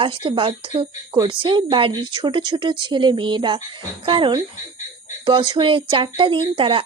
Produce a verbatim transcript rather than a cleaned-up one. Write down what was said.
আসতে বাধ্য করছে বাড়ির ছোট ছোট ছেলে মেয়েরা, কারণ বছরে চারটা দিন তারা।